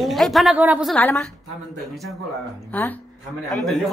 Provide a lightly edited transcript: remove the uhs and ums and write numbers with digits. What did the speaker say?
哎，潘大哥呢？不是来了吗？他们等一下过来了。啊？他们两个。